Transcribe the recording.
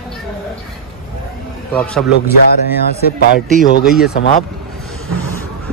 तो अब सब लोग जा रहे हैं यहाँ से, पार्टी हो गई है समाप्त।